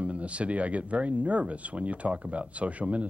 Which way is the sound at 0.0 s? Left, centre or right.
Right.